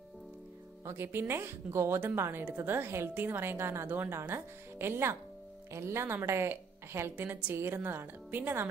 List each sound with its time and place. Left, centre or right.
0.8 s a woman's voice: right